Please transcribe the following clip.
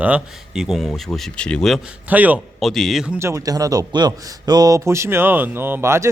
205 55 17이고요. 타이어 어디 흠잡을 데 하나도 없고요. 보시면 마제.